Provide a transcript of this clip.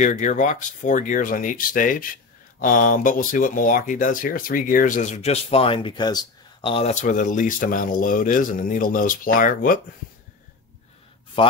Gearbox, 4 gears on each stage. But we'll see what Milwaukee does here. 3 gears is just fine because that's where the least amount of load is. And the needle nose plier, whoop.